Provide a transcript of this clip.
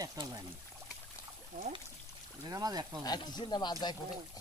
একটা যায়নি। হ্যাঁ? মাছ একটা যায়। কিছু না মাছ যায় করে।